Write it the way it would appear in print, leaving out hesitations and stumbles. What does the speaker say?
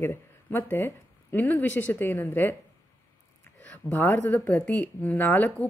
ಮತ್ತು ಇನ್ನೊಂದು ವಿಶೇಷತೆ ಏನಂದರೆ, ಭಾರತದ ಪ್ರತಿ 4.